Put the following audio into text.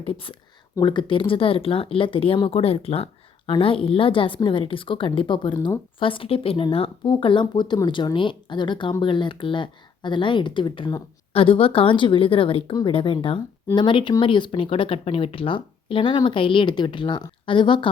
Tips உங்களுக்கு தெரிஞ்சதாக இருக்கலாம், இல்லை தெரியாமல் கூட இருக்கலாம். ஆனால் எல்லா ஜாஸ்மின் வெரைட்டிஸ்க்கும் கண்டிப்பாக பொருந்தும். ஃபர்ஸ்ட் டிப் என்னென்னா, பூக்கள்லாம் பூத்து முடிஞ்சோடனே அதோட காம்புகளில் இருக்குல்ல, அதெல்லாம் எடுத்து விட்டுறணும். அதுவாக காஞ்சு விழுகிற வரைக்கும் விட வேண்டாம். இந்த மாதிரி ட்ரிம்மர் யூஸ் பண்ணி கூட கட் பண்ணி விட்டுடலாம். இல்லைனா நம்ம கையிலேயே எடுத்து விட்டுடலாம். அதுவாக.